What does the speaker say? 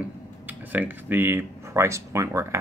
I think the price point we're